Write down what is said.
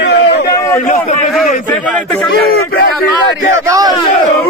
Il nostro presidente. Se volete cambiare Presidente!